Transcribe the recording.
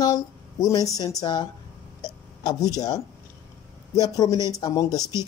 Women's Center, Abuja, were prominent among the speakers.